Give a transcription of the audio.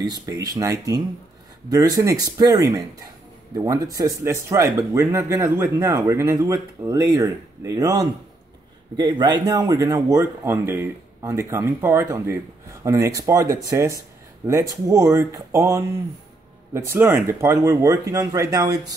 This page 19, there is an experiment. The one that says let's try, but we're not gonna do it now. We're gonna do it later on. Okay, right now we're gonna work on the coming part, on the next part that says let's work on, let's learn. The part we're working on right now, it's